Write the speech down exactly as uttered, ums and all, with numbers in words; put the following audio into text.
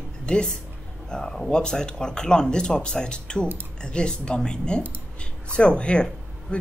This uh, website or clone this website to this domain name. So here.